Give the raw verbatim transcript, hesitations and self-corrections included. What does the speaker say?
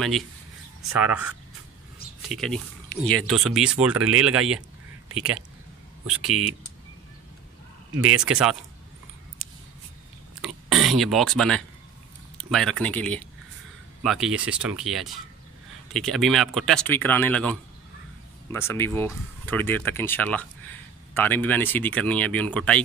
जी सारा, ठीक है जी। ये दो सौ बीस वोल्ट रिले लगाई है, ठीक है, उसकी बेस के साथ ये बॉक्स बना है बाहर रखने के लिए। बाकी ये सिस्टम किया है जी, ठीक है। अभी मैं आपको टेस्ट भी कराने लगा हूँ, बस अभी वो थोड़ी देर तक इंशाल्लाह। तारें भी मैंने सीधी करनी है, अभी उनको टाई।